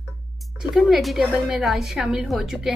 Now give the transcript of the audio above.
Chicken vegetable में rice शामिल हो चुके।